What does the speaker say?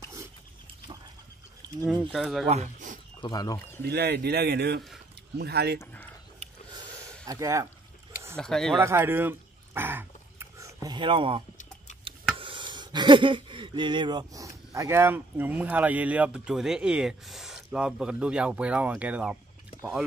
ခိၣ်ဖးဒိၣ် ဒ်လဲၣ်ဒ်လဲၣ်ဂ့ၤဒီး မုၢ်ဟါလံ အကဲ ဖီတၢ်ခါဒီး ဟဲလီၤမး လံလံဘျီ အကဲ မုၢ်ဟါလီၤယံာ်လံ ပစိၤသ့ၣ်အ့ၣ် လီၤပကဒိပၠးပှဲၤလီၤမး ကဲဒ်သိး ပအီၣ်